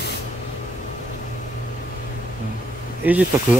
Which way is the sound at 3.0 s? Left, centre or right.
Centre.